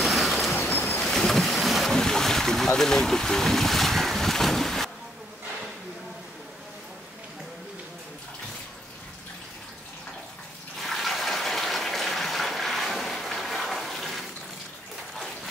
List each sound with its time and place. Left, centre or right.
0.0 s waves: centre
0.6 s boat: left
0.9 s boat: centre
10.8 s bathtub: centre